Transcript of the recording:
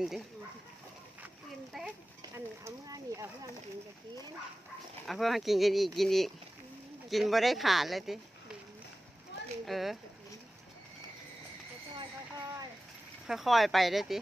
ติ กินแต่อันเอาเมื่อนี่เอาเพื่อนกินก็กิน เอาเพื่อกิน กินอีก กินอีก กินบ่ได้ขาดเลยติ เออ ค่อยๆ ค่อยๆ ไปได้ติ